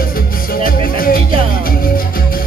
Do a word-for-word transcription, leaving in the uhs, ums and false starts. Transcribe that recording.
De Petatilla.